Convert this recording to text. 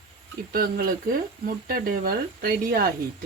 இப்போ எங்களுக்கு முட்டை டெவல் ரெடி ஆகிட்டு.